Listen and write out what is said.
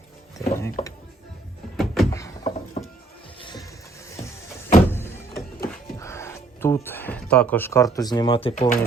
Так. Тут також карту знімати повністю.